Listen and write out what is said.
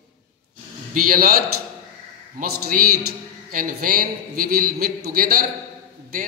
Be alert, must read, and when we will meet together, then.